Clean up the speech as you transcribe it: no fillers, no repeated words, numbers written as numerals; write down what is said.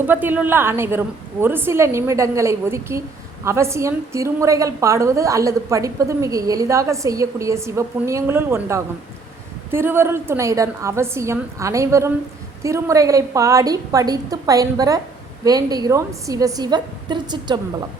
குடும்பத்திலுள்ள அனைவரும் ஒரு சில நிமிடங்களை ஒதுக்கி அவசியம் திருமுறைகள் பாடுவது அல்லது படிப்பது மிக எளிதாக செய்யக்கூடிய சிவ புண்ணியங்களுள் ஒன்றாகும். திருவருள் துணையுடன் அவசியம் அனைவரும் திருமுறைகளை பாடி படித்து பயன்பெற வேண்டுகிறோம். சிவ சிவ. திருச்சிற்றம்பலம்.